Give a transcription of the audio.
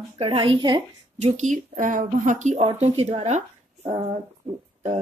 कढ़ाई है जो कि वहाँ की औरतों के द्वारा।